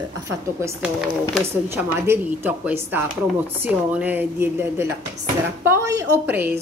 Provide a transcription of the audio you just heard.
Ha fatto questo, diciamo, aderito a questa promozione della tessera. Poi ho preso